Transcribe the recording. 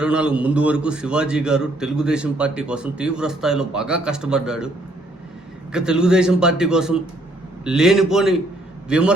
ముందు వరకు శివాజీ గారు తెలుగుదేశం పార్టీ కోసం తీవ్ర స్థాయిలో బాగా కష్టపడ్డాడు. ఇక తెలుగుదేశం పార్టీ కోసం లేనిపోని విమర్శ.